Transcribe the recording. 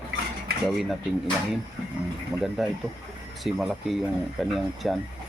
Gawin nating inahin. Maganda ito kasi malaki yung kaniyang tiyan.